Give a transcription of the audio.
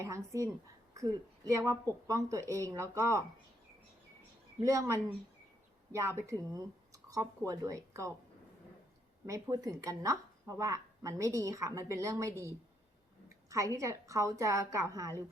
ทั้งสิ้น คือเรียกว่าปกป้องตัวเองแล้วก็ เรื่องมัน ยาวไปถึงครอบครัวด้วยก็ ไม่พูดถึงกันเนาะเพราะว่ามันไม่ดีค่ะ มันเป็นเรื่องไม่ดี ใครที่จะเขาจะกล่าวหาหรือ